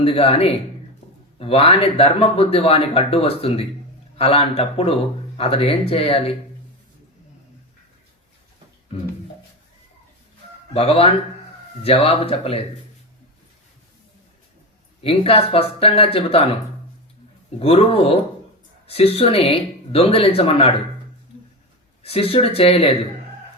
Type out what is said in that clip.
కానీ వాని ధర్మబుద్ధి వానికి అడ్డు వస్తుంది. అలాంటప్పుడు అతడు ఏం చేయాలి? భగవాన్ జవాబు చెప్పలేదు. ఇంకా స్పష్టంగా చెబుతాను. గురువు శిష్యుని దొంగిలించమన్నాడు. శిష్యుడు చేయలేదు.